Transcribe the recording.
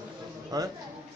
Ha?